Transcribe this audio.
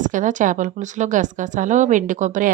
కదా చేపల పులుసులో గసగసాలు, వెండి కొబ్బరి.